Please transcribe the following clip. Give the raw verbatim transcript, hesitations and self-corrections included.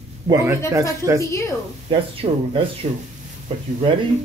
Well, that, that's, that's special that's, to you. That's true. That's true. But you ready?